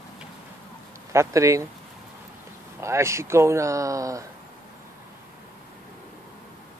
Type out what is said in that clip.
Katrin. A je šikovná.